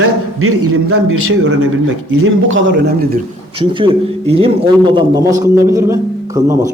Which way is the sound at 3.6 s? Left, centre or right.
Centre.